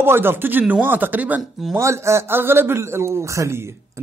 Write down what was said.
Cuboidal تجي النواة تقريبا مال أغلب الخلية.